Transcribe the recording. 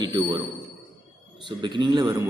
2 வரும். ஸோ பிகினிங்கில் வரும்.